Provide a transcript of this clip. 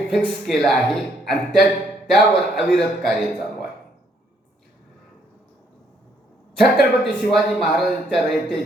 Fix केलं आहे आणि त्यावर अविरत कार्य चालू आहे. छत्रपती शिवाजी महाराजांच्या रयते.